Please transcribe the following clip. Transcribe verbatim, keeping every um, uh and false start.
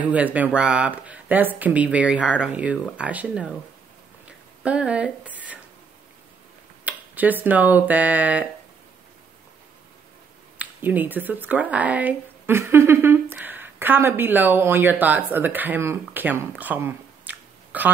Who has been robbed. That can be very hard on you. I should know. But just know that you need to subscribe. Comment below on your thoughts of the Kim, Kim, Kim,